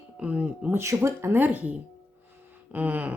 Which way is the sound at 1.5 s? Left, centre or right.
Right.